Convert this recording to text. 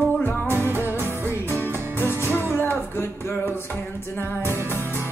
Longer free, 'cause true love good girls can't deny.